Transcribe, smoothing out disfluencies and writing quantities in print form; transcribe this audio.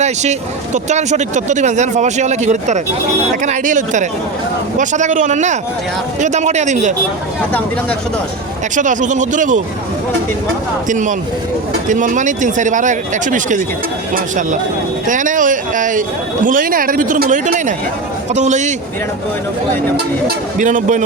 এসে তথ্য কারণ সঠিক তথ্য দিবেন, যেন প্রবাসী হলে কি করতে পারে, এখানে আইডিয়া লইতে পারে। বর্ষা করে অনন না, এবার দাম কটিয়া দিন যে? দাম দিলাম 110। 110। ওজন কত দূর? 3 মন। 3 মন মানে 3 4 12, 120 কেজি। মাশাল্লাহ। তো এখানে ওই মূলই না, এটার ভিতরে মূলই টলাই না? কত মূলই? 92, 90। 92।